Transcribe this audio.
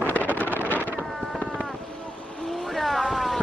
Que loucura!